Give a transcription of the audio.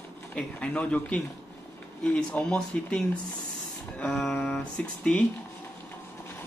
I no joking. It is almost hitting 60.